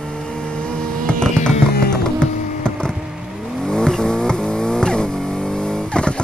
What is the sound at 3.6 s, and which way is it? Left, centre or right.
Vehicle, centre.